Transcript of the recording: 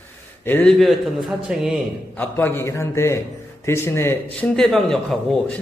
엘리베이터는 4층이 압박이긴 한데 대신에 신대방역하고